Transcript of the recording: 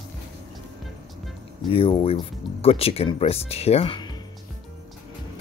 We've got chicken breast here.